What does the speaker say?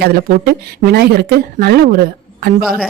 அதில் போட்டு விநாயகருக்கு நல்ல ஒரு அன்பாக.